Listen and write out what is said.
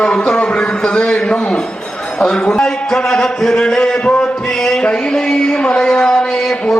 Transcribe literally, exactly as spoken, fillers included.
உத்தரவு பிறப்பித்தது. இன்னும் அதற்கு கனக திருளே போற்றி. கைலை மலையானே.